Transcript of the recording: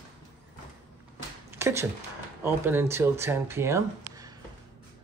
Kitchen, open until 10 p.m.